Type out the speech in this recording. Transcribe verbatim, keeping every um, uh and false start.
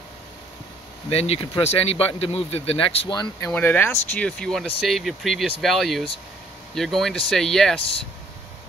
Then you can press any button to move to the next one. And when it asks you if you want to save your previous values, you're going to say yes.